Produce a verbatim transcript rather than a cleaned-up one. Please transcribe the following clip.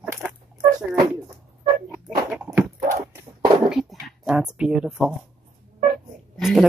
Sure I do. Look at that. That's beautiful. Let's get a